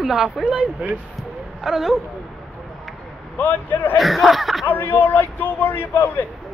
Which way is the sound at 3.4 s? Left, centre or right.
Left.